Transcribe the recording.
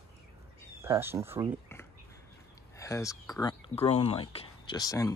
Passion fruit has grown like just in